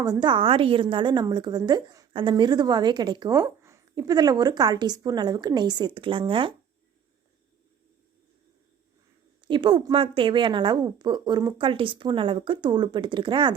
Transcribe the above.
வந்து ஆறி இருந்தாலும் நம்மளுக்கு வந்து அந்த மிருதுவாகவே கிடைக்கும். இப்போ இதில் ஒரு 1/4 டீஸ்பூன் அளவுக்கு நெய் சேர்த்துக்கலாங்க. இப்போ உப்புமாவுக்கு தேவையான அளவு உப்பு, ஒரு 3/4 டீஸ்பூன் அளவுக்கு தூள் உப்பு எடுத்துருக்கிறேன்.